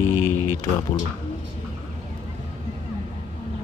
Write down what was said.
20.